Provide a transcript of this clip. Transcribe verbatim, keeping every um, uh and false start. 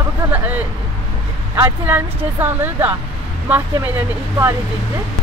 Sabıkalı, e, ertelenmiş cezaları da mahkemelerine ihbar edildi.